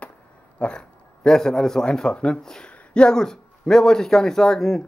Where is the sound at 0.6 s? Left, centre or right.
Centre.